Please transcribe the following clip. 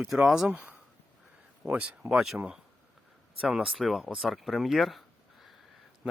Разом. Ось, бачимо, це в нас слива Озарк Прем'єр.